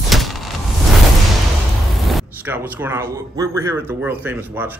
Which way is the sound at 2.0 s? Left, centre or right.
Centre.